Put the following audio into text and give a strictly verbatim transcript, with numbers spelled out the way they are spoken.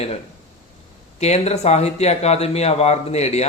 മേനോൻ. കേന്ദ്ര സാഹിത്യ academy award നേടിയ.